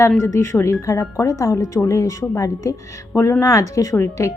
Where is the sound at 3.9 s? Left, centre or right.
Left.